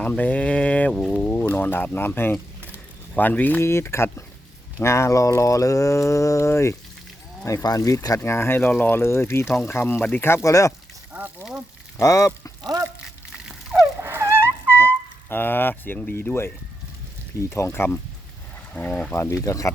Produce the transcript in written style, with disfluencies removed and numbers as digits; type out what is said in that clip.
ำแล้วโอ้นอนอาบน้ำให้ ฟานวีดขัด งารอๆเลย ให้ฟานวีดขัดงาให้รอๆเลย พี่ทองคำสวัสดีครับก็แล้ว ครับผม ครับ ครับ เสียงดีด้วย พี่ทองคำ อ๋อฟานวีดก็ขัด